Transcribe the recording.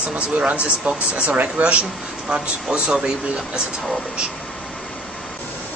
Customers will run this box as a rack version, but also available as a tower version.